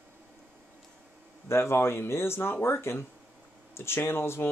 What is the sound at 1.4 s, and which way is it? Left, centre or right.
Speech, left.